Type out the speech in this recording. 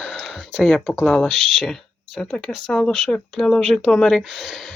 Це я поклала ще. Це таке сало, що я купляла в Житомирі.